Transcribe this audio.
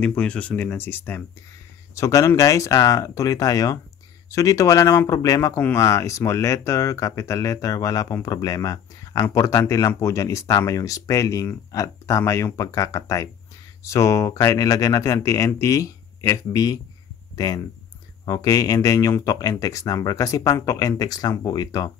Din po yung susundin ng system. So, ganun guys, tuloy tayo. So, dito wala namang problema kung small letter, capital letter, wala pong problema. Ang importante lang po dyan is tama yung spelling at tama yung pagkakatype. So, kahit nilagay natin ang TNT FB 10. Okay, and then yung talk and text number. Kasi pang talk and text lang po ito.